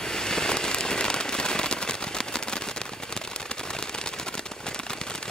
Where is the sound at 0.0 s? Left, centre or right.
Left.